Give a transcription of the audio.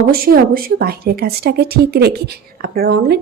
অবশ্যই অবশ্যই বাইরের কাজটাকে ঠিক রেখে আপনারা অনলাইন।